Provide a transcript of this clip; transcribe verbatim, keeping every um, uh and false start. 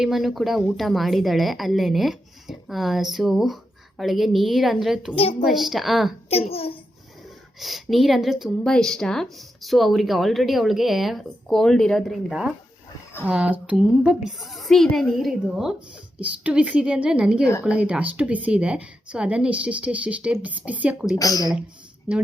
ಮನು ಕೂಡ ಊಟ ಮಾಡಿದಾಳೆ ಅಲ್ಲೇ. ಸೊ ಅವಳಿಗೆ ನೀರಂದರೆ ತುಂಬ ಇಷ್ಟ. ಹಾಂ, ನೀರಂದರೆ ತುಂಬ ಇಷ್ಟ. ಸೊ ಅವರಿಗೆ ಆಲ್ರೆಡಿ ಅವಳಿಗೆ ಕೋಲ್ಡ್ ಇರೋದ್ರಿಂದ ತುಂಬ ಬಿಸಿ ಇದೆ ನೀರಿದು. ಎಷ್ಟು ಬಿಸಿ ಇದೆ ಅಂದರೆ ನನಗೆ ಹಿಡ್ಕೊಳ್ಳೋಗಿದ್ರೆ ಅಷ್ಟು ಬಿಸಿ ಇದೆ. ಸೊ ಅದನ್ನು ಇಷ್ಟಿಷ್ಟೇ ಇಷ್ಟಿಷ್ಟೇ ಬಿಸಿ ಬಿಸಿಯಾಗಿ ಕುಡಿತಾ ಇದ್ದಾಳೆ ನೋಡಿ.